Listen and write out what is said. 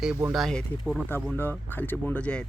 काही बोंड आहेत, हे पूर्णतः बोंड, खालचे बोंड जे आहेत.